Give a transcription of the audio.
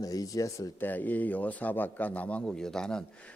의지했을 때 이 여호사밧과 남왕국 유다는